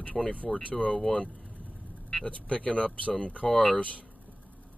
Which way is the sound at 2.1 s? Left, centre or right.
Left.